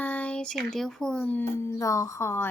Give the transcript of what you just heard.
สิ่งที่คุณรอคอย